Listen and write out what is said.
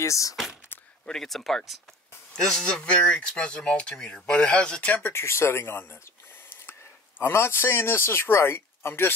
We're gonna get some parts. This is a very expensive multimeter, but it has a temperature setting on this. I'm not saying this is right. I'm just